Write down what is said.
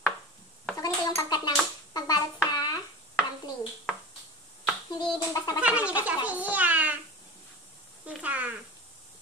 So, ganito yung pagkat ng pagbalot sa dumpling. Hindi din basta-basta na cut, guys.